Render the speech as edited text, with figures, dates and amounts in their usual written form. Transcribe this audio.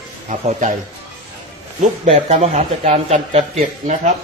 พอใจ รูปแบบการบริหารจัดการการจัดเก็บนะครับ